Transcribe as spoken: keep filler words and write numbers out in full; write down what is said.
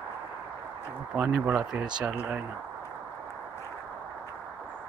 पानी बड़ा तेज़ चल रहा है यहाँ।